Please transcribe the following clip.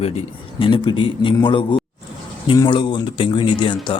ನೆನಪಿಡಿ, ನಿಮ್ಮೊಳಗೂ ಒಂದು ಪೆಂಗ್ವಿನ್ ಇದೆ ಅಂತ.